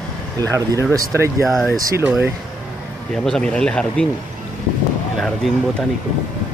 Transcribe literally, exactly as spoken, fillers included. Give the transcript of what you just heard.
El jardinero estrella de Siloé. Y vamos a mirar el jardín, el jardín botánico.